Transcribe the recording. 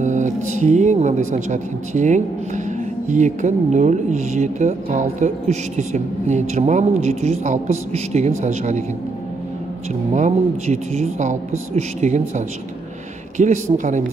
Тең мынандай сан шығады екен. Тең 2, 0, 7, 6, 3 десем, міне 20 763 деген сан шығады екен. 20 763 деген сан шықты. Келесісін қараймыз.